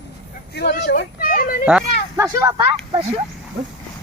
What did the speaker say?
बसू बाप्पा, बसू.